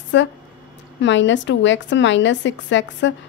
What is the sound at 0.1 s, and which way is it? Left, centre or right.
A woman's voice, left.